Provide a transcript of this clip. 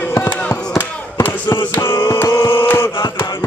Όσο ζω θα τραγουδάω.